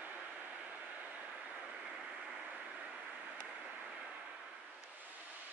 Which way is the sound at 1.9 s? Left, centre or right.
Centre.